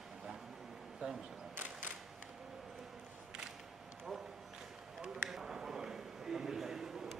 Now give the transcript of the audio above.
Sir.